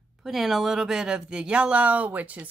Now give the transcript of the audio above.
Put in a little bit of the yellow, which is